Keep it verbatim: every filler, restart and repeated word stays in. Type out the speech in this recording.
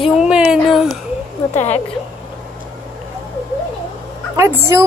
Zoom in. What the heck? Let's zoom.